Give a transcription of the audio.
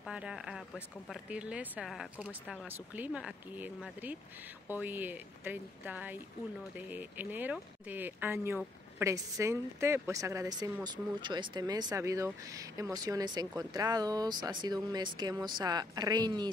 Para pues compartirles cómo estaba su clima aquí en Madrid hoy 31 de enero de año presente. Pues agradecemos mucho este mes, ha habido emociones encontradas, ha sido un mes que hemos reiniciado.